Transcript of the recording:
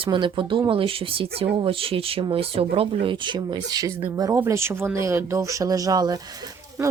Ми не подумали, що всі ці овочі чимось оброблюють, чимось щось з ними роблять, щоб вони довше лежали. Ну,